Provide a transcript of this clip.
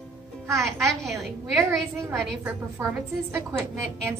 Hi, I'm Haley. We are raising money for performances, equipment, and